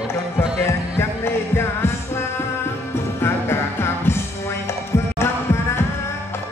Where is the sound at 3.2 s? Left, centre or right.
Left.